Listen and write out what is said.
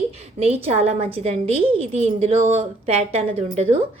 నెయ్యి చాలా మంచిదండి. ఇది ఇందులో ఫ్యాట్ అన్నది ఉండదు.